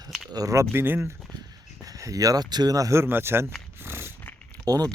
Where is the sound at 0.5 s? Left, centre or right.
Right.